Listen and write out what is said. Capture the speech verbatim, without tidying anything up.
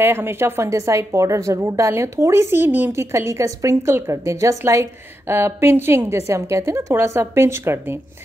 हमेशा fungicide powder ज़रूर डालें, थोड़ी सी नीम की खली का स्प्रिंकल कर दें, just like pinching जैसे हम कहते हैं ना, थोड़ा सा पिंच कर दें।